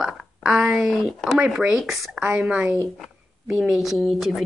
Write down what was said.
On my breaks, I might be making YouTube videos.